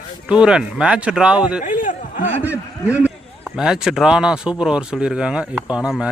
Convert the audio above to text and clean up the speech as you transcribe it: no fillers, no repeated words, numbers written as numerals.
2 run. Match draw ஆகுது. Match ட்ரானா super over சொல்லியிருக்காங்க இப்போ. ஆனால் மேட்ச்.